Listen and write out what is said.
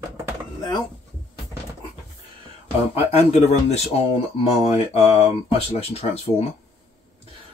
Now, I am going to run this on my isolation transformer.